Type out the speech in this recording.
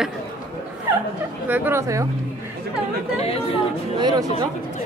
왜 그러세요? 왜 이러시죠?